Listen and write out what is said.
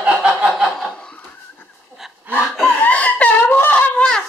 Der er mormor.